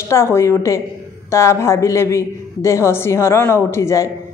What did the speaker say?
ହୋଇଉଠେ। ତା' ଭାବିଲେ ବି ଦେହ ଶିହରଣ ଉଠିଯାଏ।